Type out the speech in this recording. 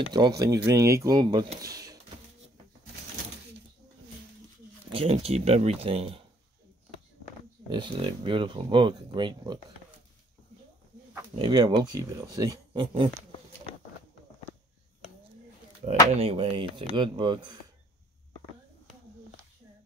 All things being equal, but can't keep everything. This is a beautiful book, a great book. Maybe I will keep it, I'll see. But anyway, it's a good book.